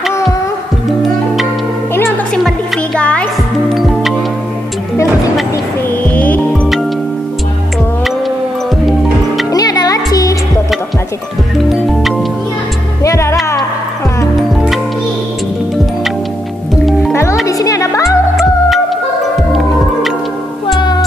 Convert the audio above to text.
Oh. Ini untuk simpan TV, guys. Ini untuk simpan TV. Oh. Ini ada laci. Tuh, tuh, tuh, laci tuh. Ini ada rak. Lalu di sini ada balkon. Wow.